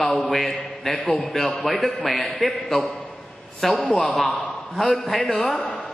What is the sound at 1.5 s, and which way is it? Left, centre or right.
Speech, centre.